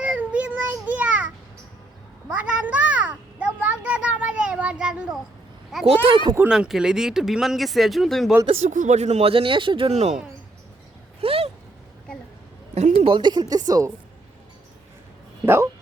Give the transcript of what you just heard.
বিমান দিয়া বাজান দো। কোথায় খোকন আঙ্কেল? এদিকে একটা বিমান গেছে, এর জন্য তুমি বলতেছো তোমার জন্য মজা নিয়ে আসার জন্য। হ্যাঁ, এখন তুমি বলতে খেলতেছো, দাও।